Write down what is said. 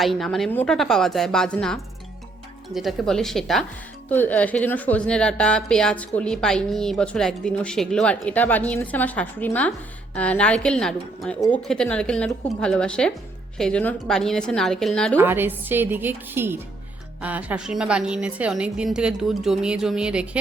না, মানে মোটাটা পাওয়া যায়, বাজনা যেটাকে বলে সেটা। তো সেই জন্য সজনে ডাঁটা, পেঁয়াজ কলি পাইনি এই বছর একদিনও সেগুলো। আর এটা বানিয়ে এনেছে আমার শাশুড়ি মা, নারকেল নাড়ু, মানে ও খেতে নারকেল নাড়ু খুব ভালোবাসে, সেই জন্য বানিয়ে এনেছে নারকেল নাড়ু। আর এসছে এদিকে ক্ষীর, শাশুড়ি মা বানিয়ে এনেছে অনেক দিন থেকে দুধ জমিয়ে জমিয়ে রেখে।